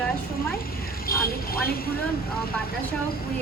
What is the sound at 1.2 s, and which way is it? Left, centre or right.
Speech, left.